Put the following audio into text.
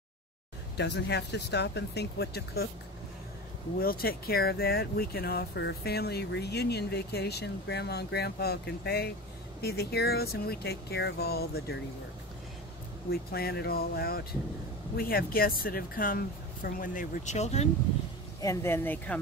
Doesn't have to stop and think what to cook. We'll take care of that. We can offer a family reunion vacation. Grandma and Grandpa can pay, be the heroes, and we take care of all the dirty work. We plan it all out. We have guests that have come from when they were children, and then they come.